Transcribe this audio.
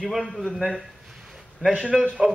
Given to the nationals of.